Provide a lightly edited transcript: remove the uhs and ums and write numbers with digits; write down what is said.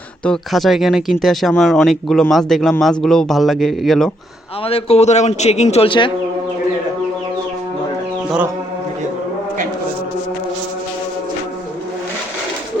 তো খাঁচা এখানে কিনতে আসে আমার অনেকগুলো মাছ দেখলাম, মাছগুলোও ভাল লাগে গেল। আমাদের কবুতর এখন চেকিং চলছে, ধরো।